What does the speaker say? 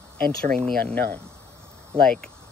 Entering the unknown. Like,